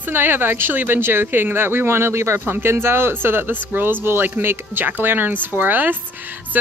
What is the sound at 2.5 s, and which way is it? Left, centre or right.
Speech, right.